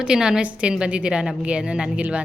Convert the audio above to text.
Non veg ತಿಂದು ಬಂದಿದ್ದೀರಾ, ನಮಗೆ ನನಗಿಲ್ವಾ?